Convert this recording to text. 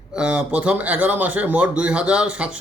প্রথম 11 মাসে মোট 2700।